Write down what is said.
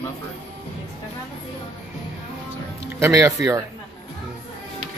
Mafer. Sorry. Mafer.